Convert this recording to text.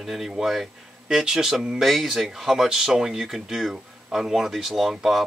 In any way. It's just amazing how much sewing you can do on one of these long bobbins.